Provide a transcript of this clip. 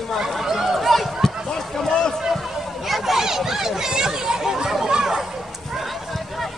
Bartka masz!